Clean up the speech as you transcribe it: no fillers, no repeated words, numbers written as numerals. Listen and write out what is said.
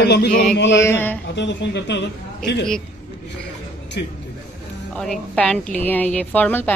हम भी थोड़ा सा मॉल आए थे, आते हैं तो फोन करते हैं। ठीक है, ठीक ठीक। और एक पैंट लिए हैं, ये फॉर्मल पैंट।